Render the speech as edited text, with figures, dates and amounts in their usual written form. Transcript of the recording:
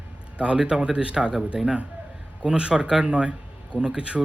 তাহলেই তো আমাদের দেশটা আগাবে, তাই না? কোনো সরকার নয়, কোনো কিছু।